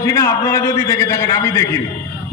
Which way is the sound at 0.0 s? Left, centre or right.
Centre.